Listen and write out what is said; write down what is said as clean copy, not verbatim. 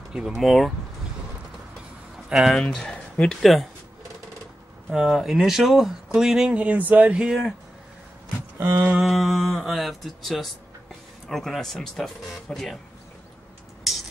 Even more. And we did a initial cleaning inside here. I have to just organize some stuff, but yeah.